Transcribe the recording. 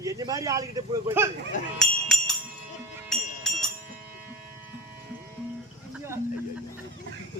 என்ன மாதிரி ஆளுகிட்ட போய்.